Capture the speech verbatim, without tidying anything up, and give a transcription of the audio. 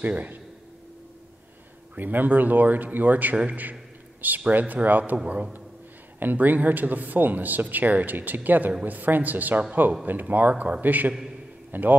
Spirit. Remember, Lord, your church, spread throughout the world, and bring her to the fullness of charity, together with Francis our Pope, and Mark our Bishop, and all.